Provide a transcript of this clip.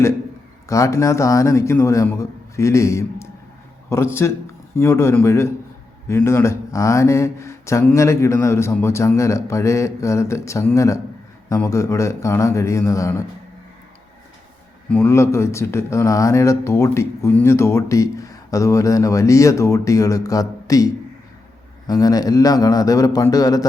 കാട്ടിനകത്ത് ആന നിൽക്കുന്ന പോലെ നമുക്ക് ഫീൽ ചെയ്യും. കുറച്ച് ഇങ്ങോട്ട് വരുമ്പോൾ വീണ്ടും നമ്മുടെ ആനയെ ചങ്ങലക്കിടുന്ന ഒരു സംഭവം, ചങ്ങല, പഴയ കാലത്തെ ചങ്ങല നമുക്ക് ഇവിടെ കാണാൻ കഴിയുന്നതാണ്. മുള്ളൊക്കെ വെച്ചിട്ട്, അതുപോലെ ആനയുടെ തോട്ടി, കുഞ്ഞു തോട്ടി, അതുപോലെ തന്നെ വലിയ തോട്ടികൾ, കത്തി, അങ്ങനെ എല്ലാം കാണാം. അതേപോലെ പണ്ട് കാലത്ത്.